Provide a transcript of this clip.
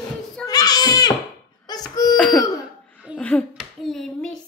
Au secours! Il est méchant.